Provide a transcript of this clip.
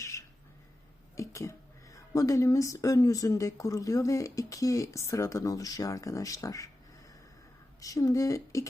2. Modelimiz ön yüzünde kuruluyor ve iki sıradan oluşuyor arkadaşlar. Şimdi iki